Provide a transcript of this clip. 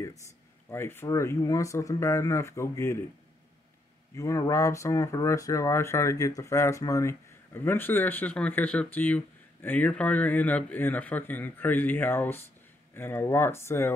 Like, for real, you want something bad enough, go get it. You want to rob someone for the rest of your life, try to get the fast money. Eventually, that's just going to catch up to you, and you're probably going to end up in a fucking crazy house and a locked cell.